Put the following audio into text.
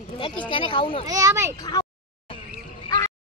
किसने खाऊ ना. अरे या बाई.